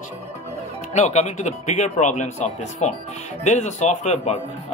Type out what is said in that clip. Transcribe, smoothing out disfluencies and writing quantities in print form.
Now coming to the bigger problems of this phone, there is a software bug.